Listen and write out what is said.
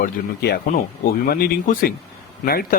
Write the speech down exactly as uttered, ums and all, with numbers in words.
জন্য কি এখনও অভিমানী রিঙ্কু সিং? নাইট।